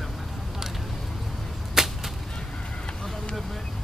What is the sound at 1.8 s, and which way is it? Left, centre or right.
Whip, centre.